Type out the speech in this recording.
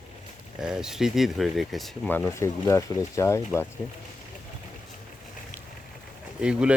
স্মৃতি ধরে রেখেছে। মানুষ এগুলো আসলে চায়, বাঁচে। এইগুলো।